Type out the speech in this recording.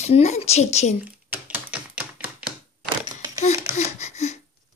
Üstünden çekin.